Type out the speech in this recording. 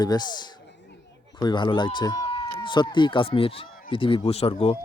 পরিবেশ খুবই ভালো লাগছে। সত্যি কাশ্মীর পৃথিবীর ভূস্বর্গ।